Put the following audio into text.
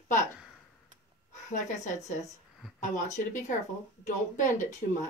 But, like I said, sis, I want you to be careful. Don't bend it too much.